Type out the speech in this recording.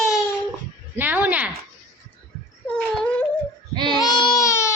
ના હું ના.